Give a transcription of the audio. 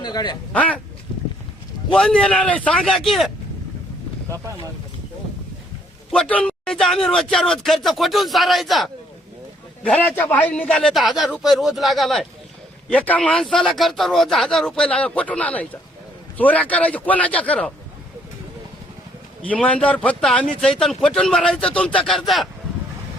हा, कोण देणार आहे सांगा की? कुठून भरायचा आम्ही रोजच्या रोज खर्च? कुठून सारायचा? घराच्या बाहेर निघाले तर 1000 रुपये रोज लागालाय. एका माणसाला खर्च रोज 1000 रुपये लागा, कुठून आणायचा? चोऱ्या करायची कोणाच्या करावं? इमानदार फक्त आम्हीच आहे, तर कुठून भरायचं तुमचं कर्ज?